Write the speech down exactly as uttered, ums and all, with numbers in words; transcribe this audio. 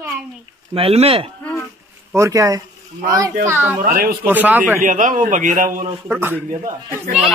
महल में। और क्या है? अरे उसको और सांप है। देख लिया था वो बघेरा, वो उसको तो देख लिया था।